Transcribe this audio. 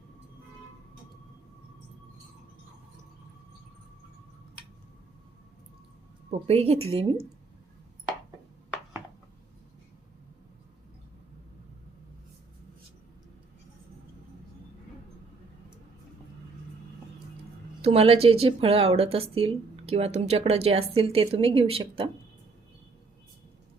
पपई घेतली मी. तुम्हाला जे जे फळं आवडत असतील किंवा तुमच्याकडं जे असतील ते तुम्ही घेऊ शकता.